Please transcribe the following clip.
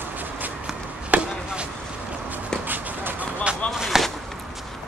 Vamos, vamos, vamos.